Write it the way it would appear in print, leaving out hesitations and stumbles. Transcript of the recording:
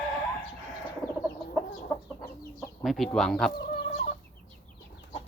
ไม่ผิดหวังครับ